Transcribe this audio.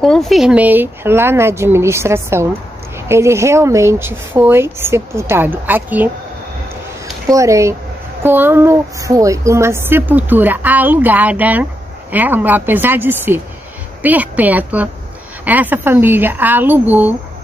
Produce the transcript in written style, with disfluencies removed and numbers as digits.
Confirmei lá na administração, ele realmente foi sepultado aqui. Porém, como foi uma sepultura alugada, apesar de ser perpétua, essa família alugou.